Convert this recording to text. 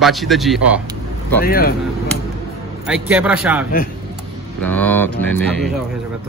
Batida de, ó. Aí, ó. Aí quebra a chave. Pronto, neném. Abre já o reservatório.